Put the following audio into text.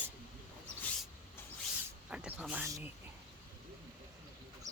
อาจจะประมาณนี้